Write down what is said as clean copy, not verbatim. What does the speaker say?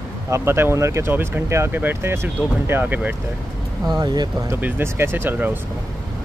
आप बताएं, ओनर के 24 घंटे आके बैठते हैं या सिर्फ 2 घंटे आके बैठते हैं? हाँ, ये तो है। तो बिजनेस कैसे चल रहा है उसका?